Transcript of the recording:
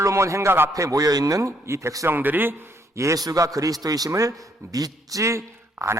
솔로몬 행각 앞에 모여있는 이 백성들이 예수가 그리스도이심을 믿지 않았.